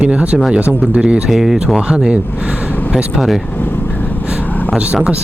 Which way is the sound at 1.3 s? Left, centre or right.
Centre.